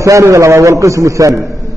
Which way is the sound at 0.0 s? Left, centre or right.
Right.